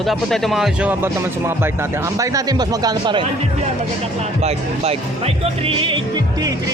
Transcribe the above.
Dapat ito mga show about naman sa mga bike natin. Ang bike natin, boss, magkano pa rin? 100 yan, maganda klase. Bike. Bike ko, 3,850.